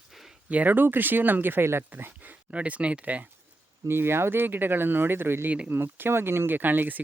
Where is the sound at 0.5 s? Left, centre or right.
Right.